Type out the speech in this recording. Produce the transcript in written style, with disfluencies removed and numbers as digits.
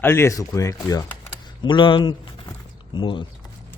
알리에서 구매했고요. 물론 뭐.